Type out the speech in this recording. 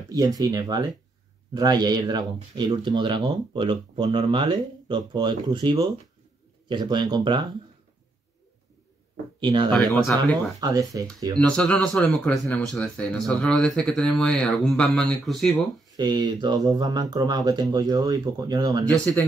Y en cines, ¿vale? Raya y el dragón. Y el último dragón, pues los post normales, los post exclusivos, ya se pueden comprar. Y nada, ya pasamos a DC, tío. Nosotros no solemos coleccionar mucho DC. Nosotros los DC que tenemos es algún Batman exclusivo. Sí, dos Batman cromados que tengo yo y poco. Yo no tengo más nada. Yo sí tengo.